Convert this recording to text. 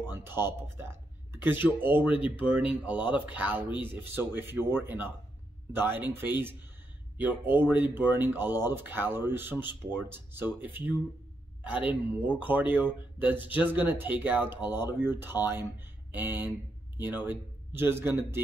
On top of that, because you're already burning a lot of calories. If you're in a dieting phase, you're already burning a lot of calories from sports. So if you add in more cardio, that's just gonna take out a lot of your time, and it just gonna